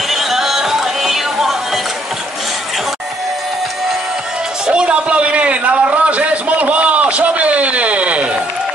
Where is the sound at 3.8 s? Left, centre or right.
Centre.